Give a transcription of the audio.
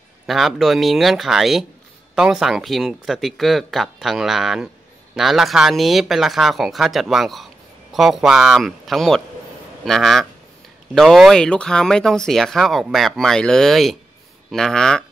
นะครับ โดยมีเงื่อนไขต้องสั่งพิมพ์สติกเกอร์กับทางร้านนะราคานี้เป็นราคาของค่าจัดวาง ข้อความทั้งหมด นะฮะ โดยลูกค้าไม่ต้องเสียค่าออกแบบใหม่เลย นะฮะ